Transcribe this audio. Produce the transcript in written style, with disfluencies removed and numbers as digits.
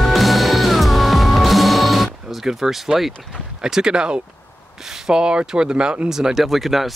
That was a good first flight. I took it out far toward the mountains and I definitely could not have